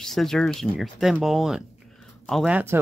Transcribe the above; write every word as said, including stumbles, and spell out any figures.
Scissors and your thimble and all that. So.